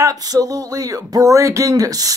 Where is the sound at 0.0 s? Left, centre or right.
Right.